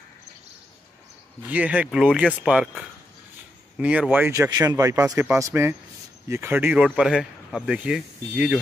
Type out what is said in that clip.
ये है glorious park near Y junction bypass के पास में, ये खड़ी रोड पर है। अब देखिए ये जो।